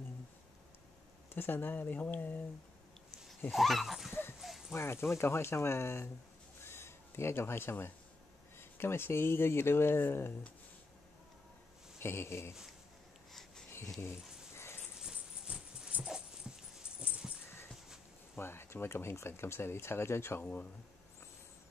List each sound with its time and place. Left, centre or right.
1.3 s speech: left
3.5 s speech: centre
4.1 s dog: left
4.4 s dog: centre
4.7 s speech: left
6.6 s a sound: left
8.5 s speech: left
12.0 s speech: left
13.3 s a sound: centre
14.5 s dog: left
15.0 s dog: centre
18.3 s speech: left